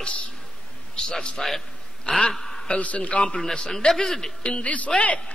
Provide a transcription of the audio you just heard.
Satisfied, Else incompleteness and deficit. In this way,